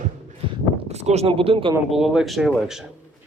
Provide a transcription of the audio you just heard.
З кожним будинком нам було легше і легше.